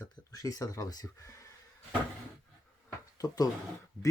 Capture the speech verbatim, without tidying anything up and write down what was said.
шістдесят градусів. Тобто.